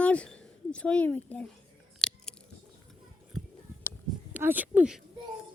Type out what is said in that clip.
Son yemekler. Açıkmış.